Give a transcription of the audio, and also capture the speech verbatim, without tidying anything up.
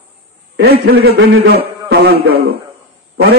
এই ছেলেকে ধরে নিয়ে চালান দেওয়া হলো। পরে।